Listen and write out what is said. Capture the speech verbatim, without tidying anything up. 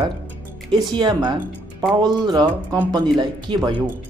एसियामा पावल र कम्पनीलाई के भयो?